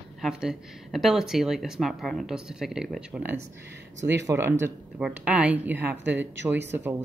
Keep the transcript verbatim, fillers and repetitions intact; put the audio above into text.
have the ability, like the smart partner does, to figure out which one it is. So therefore, under the word I, you have the choice of all.